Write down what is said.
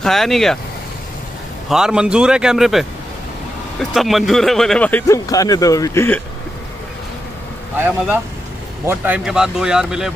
खाया नहीं गया? हार मंजूर है कैमरे पे? सब मंजूर है, बोले भाई तुम खाने दो अभी। आया मजा? बहुत टाइम के बाद दो यार मिले।